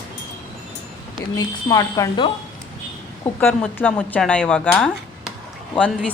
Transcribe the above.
ಇದು ಮಿಕ್ಸ್ ಮಾಡ್ಕೊಂಡು ಕುಕ್ಕರ್ ಮುಚ್ಚಳ ಮುಚ್ಚೋಣ. ಇವಾಗ ಒಂದು.